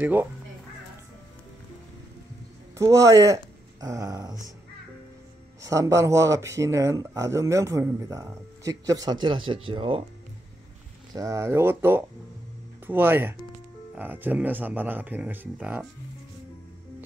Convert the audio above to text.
그리고 두화에 산반화가 피는 아주 명품입니다. 직접 산채를 하셨죠. 자, 요것도 두화에 전면 산반화가 피는 것입니다.